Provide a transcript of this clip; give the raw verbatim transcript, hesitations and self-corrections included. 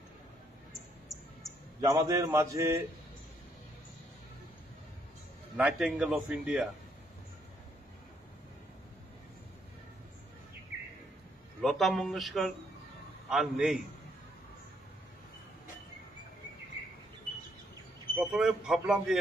যে আমাদের মাঝে Nightingale of India Lata Mangeshkar আর নেই। প্রথমে ভাবলাম যে।